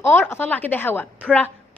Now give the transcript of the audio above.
R اطلع كده هوا، برا.